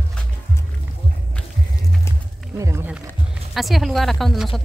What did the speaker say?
Miren, mi gente. Así es el lugar acá donde nosotros.